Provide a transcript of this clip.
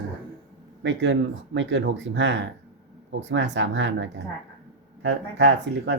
ไม่เกิน 65 65 35เนอะอาจารย์ ใช่ค่ะ ถ้าซิลิคอน